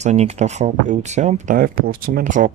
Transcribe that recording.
Ինքնախաբեությամբ նաև փորձում են։